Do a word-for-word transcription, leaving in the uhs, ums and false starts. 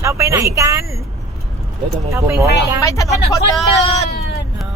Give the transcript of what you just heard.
เราไปไหนกัน แล้วทำไม เราไป คนน้อยอ่ะ ไหนกัน ไปถนนคนเดิน